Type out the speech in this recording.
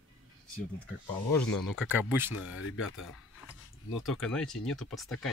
Все тут как положено, но как обычно, ребята. Но только, знаете, нету подстаканника.